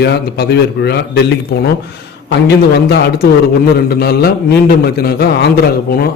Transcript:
இந்த பதவியேற்பு விழா டெல்லிக்கு போனோம். அங்கேருந்து வந்தால் அடுத்து ஒரு 1-2 நாளில் மீண்டும் பார்த்தீங்கன்னாக்கா ஆந்திராவுக்கு போனோம்.